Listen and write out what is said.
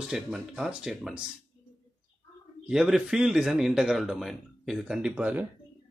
Statement or statements. Every field is an integral domain. இது கண்டிப்பாக.